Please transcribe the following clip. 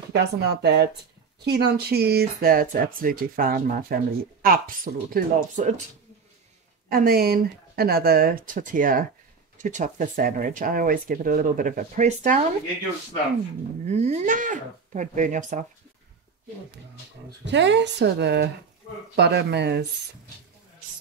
If you guys are not that keen on cheese, that's absolutely fine. My family absolutely loves it. And then another tortilla to top the sandwich. I always give it a little bit of a press down. Nah, don't burn yourself. Okay, so the bottom is